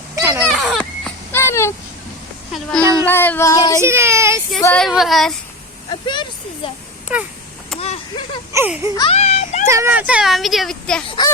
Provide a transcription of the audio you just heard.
Kanalı. Hadi bay bay. Bay bay. Görüşürüz. Bay bay. Öpüyoruz sizi. Tamam, video bitti.